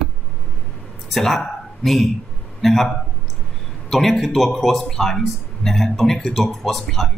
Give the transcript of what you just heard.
เสร็จละนี่นะครับ ตรงนี้คือตัว close price นะฮะ ตรงนี้คือตัว close price.